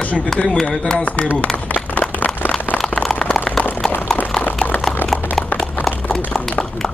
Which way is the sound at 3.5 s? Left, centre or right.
Centre.